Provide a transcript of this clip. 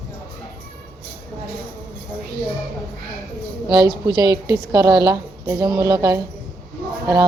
Guys, पूजा एकटीच करायला, त्याच्यामुळं काय.